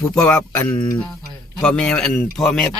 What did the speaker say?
เพราะว่าอันพ่อแม่